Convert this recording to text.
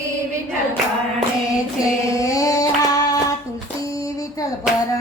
વિઠ્ઠલ પરણે છે. હા, તુલસી વિઠ્ઠલ.